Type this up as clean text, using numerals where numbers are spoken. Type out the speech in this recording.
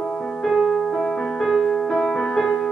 (no speech)